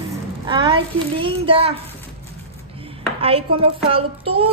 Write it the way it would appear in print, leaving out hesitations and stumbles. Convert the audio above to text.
Ai, que linda! Aí, como eu falo todo